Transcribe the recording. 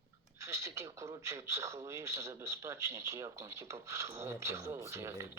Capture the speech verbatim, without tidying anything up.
Щось таке, коротше, психологічне забезпечення, чи як воно, типу психолог, психолог, чи як.